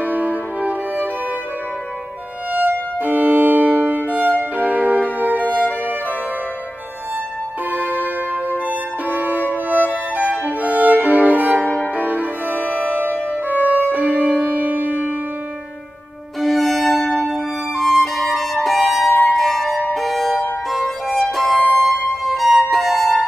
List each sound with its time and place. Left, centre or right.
0.0 s music: right
2.5 s music: right
4.1 s violin: right
4.6 s music: right
7.7 s music: right
11.6 s music: left
11.9 s music: right
12.5 s music: left
12.8 s music: right
16.3 s violin: centre
19.2 s music: centre